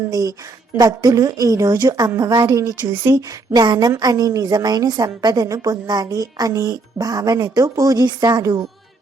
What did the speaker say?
భక్తులు ఈరోజు అమ్మవారిని చూసి జ్ఞానం అనే నిజమైన సంపదను పొందాలి అనే భావనతో పూజిస్తారు.